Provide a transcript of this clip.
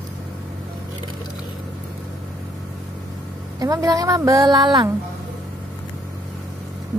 Emang bilang emang belalang.